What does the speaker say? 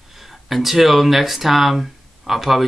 Until next time, I'll probably